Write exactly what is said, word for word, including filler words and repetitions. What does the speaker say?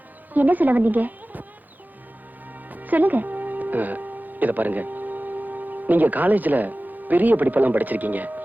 என்ன சொல்ல வந்தீங்க? சொல்லுங்க. அஹ், இத பாருங்க, நீங்க காலேஜ்ல பெரிய படிப்பெல்லாம் படிச்சிருக்கீங்க.